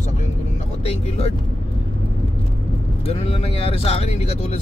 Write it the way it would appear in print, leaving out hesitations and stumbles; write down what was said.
Yung gulong. Nako, thank you Lord. Ganun lang nangyari sa akin, hindi katulad.